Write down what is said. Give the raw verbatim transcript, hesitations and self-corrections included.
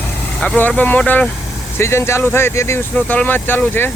આપણું અર્બમ model season ચાલુ થઈ તે દિવસનું તલમાં જ ચાલુ છે.